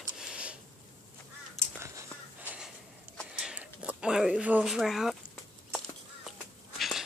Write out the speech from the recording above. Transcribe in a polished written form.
Got my revolver out.